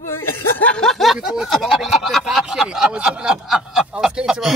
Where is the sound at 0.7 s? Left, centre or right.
Centre.